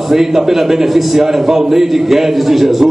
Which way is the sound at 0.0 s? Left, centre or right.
Centre.